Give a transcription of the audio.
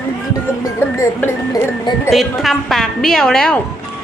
ติดทำปากเบี้ยวแล้ว